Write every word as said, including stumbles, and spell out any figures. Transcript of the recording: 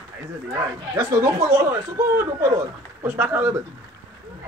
Is it right? Just no, don't pull all on it. So go on, don't pull all. Push back a little bit.